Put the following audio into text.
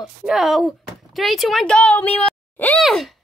No. 3, 2, 1, go, Mimo.